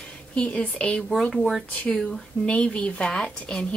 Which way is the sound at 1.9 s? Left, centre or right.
Centre.